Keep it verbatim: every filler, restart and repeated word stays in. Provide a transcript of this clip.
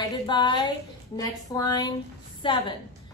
Divided by, next line, seven.